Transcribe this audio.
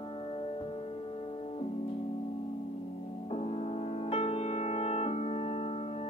(no speech)